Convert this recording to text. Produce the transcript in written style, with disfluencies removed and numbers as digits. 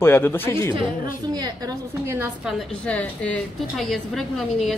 Pojadę do siedziby. A jeszcze rozumie nas pan, że tutaj jest w regulaminie.